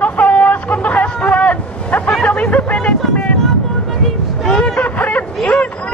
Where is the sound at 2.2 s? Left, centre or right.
Left.